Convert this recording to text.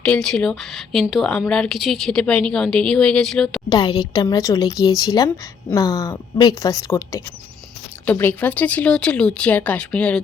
ছিল, কিন্তু আমরা আর কিছুই খেতে পাইনি কারণ দেরি হয়ে গেছিলো। তো ডাইরেক্ট আমরা চলে গিয়েছিলাম ব্রেকফাস্ট করতে। তো ব্রেকফাস্টে ছিল হচ্ছে লুচি আর কাশ্মীরি আলুর।